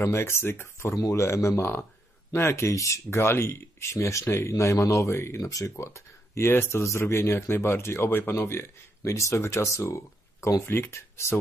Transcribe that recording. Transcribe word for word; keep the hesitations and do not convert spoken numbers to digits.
Meksyk w formule M M A na jakiejś gali śmiesznej, najmanowej na przykład. Jest to do zrobienia jak najbardziej. Obaj panowie mieli swego czasu konflikt, są